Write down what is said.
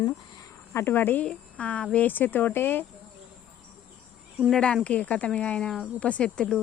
అటువడి ఆ వేశ్యతోటే ఉండడానికి కథ ఆయన ఉపశక్తులు.